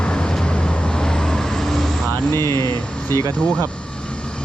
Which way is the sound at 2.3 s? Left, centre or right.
Left.